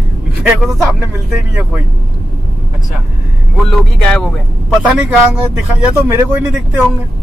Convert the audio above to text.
मेरे को तो सामने मिलते ही नहीं है कोई। अच्छा, वो लोग ही गायब हो गए, पता नहीं कहाँ गए, दिखा या तो मेरे को ही नहीं दिखते होंगे।